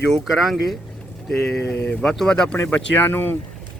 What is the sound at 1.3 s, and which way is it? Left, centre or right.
Speech, centre.